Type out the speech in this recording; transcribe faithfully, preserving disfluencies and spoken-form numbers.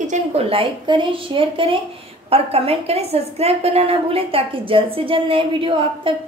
Kitchen को like करें, share करें और कमेंट करें। सब्सक्राइब करना ना भूलें ताकि जल्द से जल्द नए वीडियो आप तक।